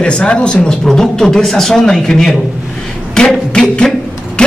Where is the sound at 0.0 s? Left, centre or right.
Centre.